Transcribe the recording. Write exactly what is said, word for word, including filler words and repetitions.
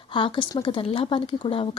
ఆకస్మిక ధనలాభానికి కూడా అవకాశం.